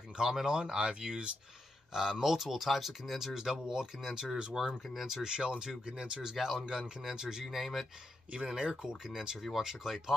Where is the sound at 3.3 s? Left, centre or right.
Centre.